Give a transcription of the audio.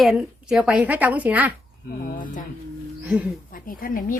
เสียวไปเขาเจ้าจังซี่นะ อ๋อจ้ะ บัดนี้ท่านได้มี